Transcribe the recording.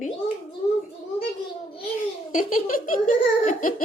జింగ్ జింగ్ జింగ్ జింగ్.